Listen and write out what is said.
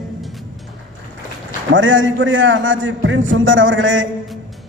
மரியாதைக்குரிய அண்ணாச்சி பிரின்ஸ் சுந்தர் அவர்களே.